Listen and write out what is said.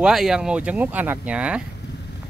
Yang mau jenguk anaknya.